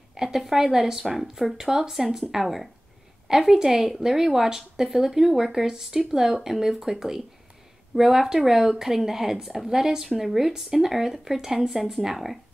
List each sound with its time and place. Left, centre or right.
0.1 s a sound: centre
0.4 s speech: centre
3.5 s speech: centre